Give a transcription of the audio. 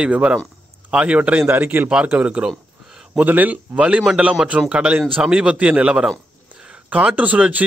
விவரம் ஆகியவற்றை இந்த அறிக்கையில் பார்க்கவிருக்கிறோம். முதலில் வளிமண்டலம் மற்றும் கடலின் சமீபத்திய நிலவரம். காற்று சுழற்சி.